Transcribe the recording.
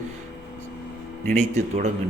நினைத்து தொடங்கு.